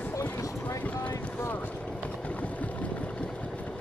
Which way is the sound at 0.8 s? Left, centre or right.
Left.